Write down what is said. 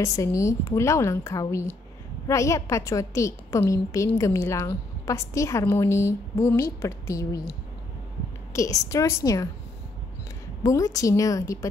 Seni Pulau Langkawi. Rakyat patriotik, pemimpin gemilang, pasti harmoni bumi pertiwi. Okey, seterusnya. Bunga Cina.